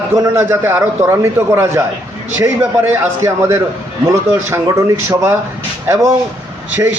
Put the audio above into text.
গণনা যাতে আরও ত্বরান্বিত করা যায় সেই ব্যাপারে আজকে আমাদের মূলত সাংগঠনিক সভা এবং সেই।